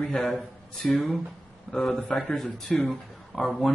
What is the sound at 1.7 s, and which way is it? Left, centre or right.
Speech, centre.